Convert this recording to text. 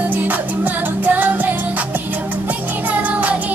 けど今の関連魅力的なのは。